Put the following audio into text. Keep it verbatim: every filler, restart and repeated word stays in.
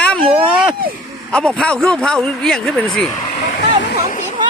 มโอ้เอาบอกเผาคือเผาเยี่ยงขึ้นเป็นสิ ข้าวมันหอมสีทอ